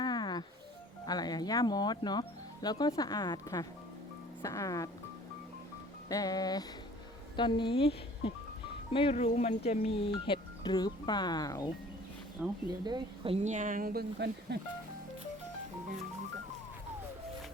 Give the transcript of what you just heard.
อะไรอะหญ้ามอสเนาะแล้วก็สะอาดค่ะ สะอาด แต่ ตอนนี้ ไม่รู้มันจะมีเห็ดหรือเปล่า เอาเดี๋ยวได้ขอยางเบิ่งก่อน ขอยางเบิ่งก่อน